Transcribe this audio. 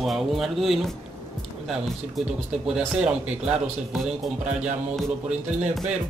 A un Arduino, ¿verdad? Un circuito que usted puede hacer, aunque claro, se pueden comprar ya módulos por internet, pero